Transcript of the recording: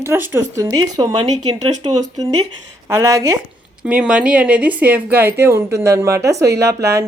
Interest వస్తుంది. So మనీకి interest వస్తుంది, అలాగే మీ మనీ అనేది సేఫ్గా అయితే ఉంటుందన్నమాట. సో ఇలా ప్లాన్.